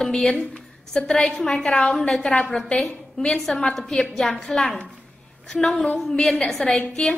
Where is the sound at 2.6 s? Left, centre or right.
Centre.